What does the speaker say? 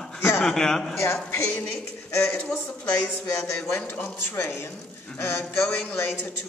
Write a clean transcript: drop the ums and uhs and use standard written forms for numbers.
Yeah, Penig. It was the place where they went on train, going later to